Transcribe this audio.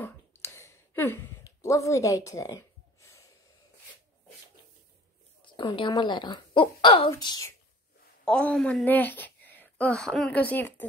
Lovely day today. Going down my ladder. Oh, ouch! Oh, my neck. Oh, I'm gonna go see if the